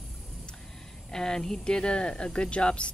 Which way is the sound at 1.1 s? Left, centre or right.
Centre.